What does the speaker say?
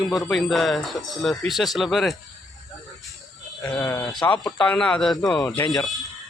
போகிறப்ப இந்த சில ஃபிஷ்ஷஸ் சில பேர் சாப்பிட்டாங்கன்னா அது இன்னும் டேஞ்சர்.